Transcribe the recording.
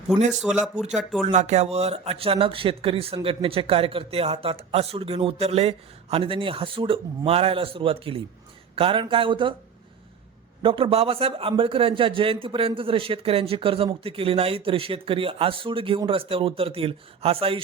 पुणे सोलापूरच्या टोल नाक्यावर अचानक शेतकरी संघटनेचे कार्यकर्ते हातात आसूड घेऊन उतरले आणि त्यांनी हसूड मारायला सुरुवात केली. कारण काय होतं? डॉक्टर बाबासाहेब आंबेडकर यांच्या जयंतीपर्यंत जर शेतकऱ्यांची कर्जमुक्ती केली नाही तर शेतकरी आसूड घेऊन रस्त्यावर उतरतील असा.